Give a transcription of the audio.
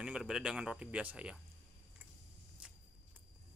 Ini berbeda dengan roti biasa ya.